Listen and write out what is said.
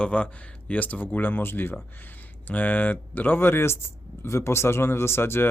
jest w ogóle możliwa. Rower jest wyposażony w zasadzie